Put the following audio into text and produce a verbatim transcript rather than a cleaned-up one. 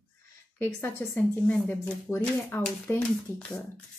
Că există acest sentiment de bucurie autentică.